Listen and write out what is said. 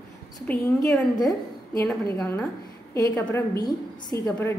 So இப்போ இங்கே வந்து என்ன பண்ணியிருக்காங்கன்னா ஏக்கு அப்புறம் பி, சிக்கு அப்புறம்.